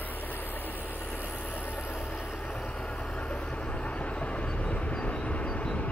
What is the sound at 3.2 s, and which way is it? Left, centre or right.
Vehicle, left.